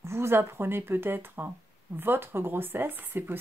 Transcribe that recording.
Vous apprenez peut-être votre grossesse, c'est possible.